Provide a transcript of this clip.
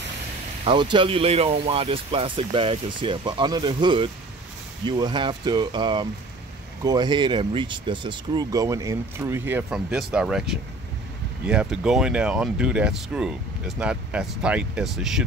I will tell you later on why this plastic bag is here, but under the hood, you will have to go ahead and reach, there's a screw going in through here from this direction. You have to go in there and undo that screw. It's not as tight as it should.